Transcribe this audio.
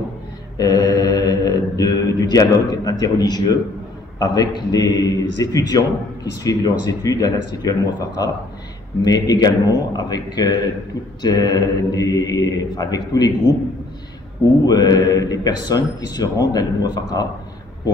Du dialogue interreligieux avec les étudiants qui suivent leurs études à l'Institut Al-Mouwafaqa, mais également avec tous les groupes ou les personnes qui se rendent à Al-Mouwafaqa.